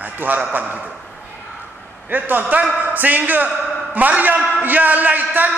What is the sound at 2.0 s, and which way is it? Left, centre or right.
A man's voice, right.